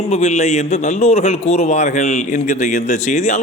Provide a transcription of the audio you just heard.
விரும்பவில்லை என்று நல்லோர்கள் கூறுவார்கள் என்கின்ற இந்த செய்தி.